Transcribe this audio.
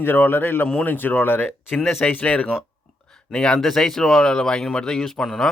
Inch roller இல்லை 3 inch roller சின்ன சைஸ்லேயே இருக்கும். நீங்கள் அந்த சைஸ் ரோலரில் வாங்கி மட்டும் தான் யூஸ் பண்ணணும்.